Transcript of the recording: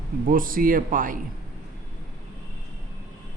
বসিয়ে পাই।